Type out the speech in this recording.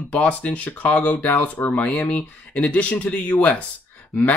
Boston, Chicago, Dallas, or Miami. In addition to the U.S.,